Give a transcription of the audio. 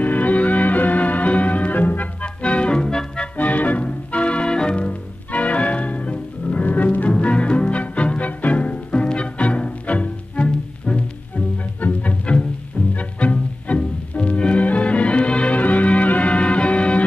(no speech)